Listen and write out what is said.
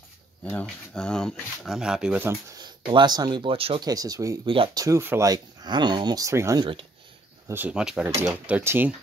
You know, I'm happy with them. The last time we bought showcases, we got two for like, I don't know, almost 300. This is a much better deal. 13.